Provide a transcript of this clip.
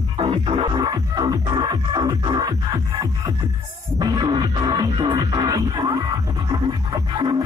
(no speech)